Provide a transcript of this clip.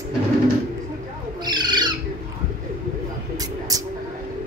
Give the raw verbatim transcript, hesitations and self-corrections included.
इसमें क्या होगा कि भागते हुए आपके घुटने आपस में टकराएंगे।